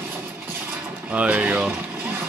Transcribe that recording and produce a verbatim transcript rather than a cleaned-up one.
Oh, there you go.